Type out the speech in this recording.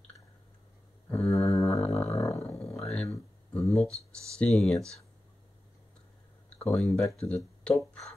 I'm not seeing it. Going back to the top.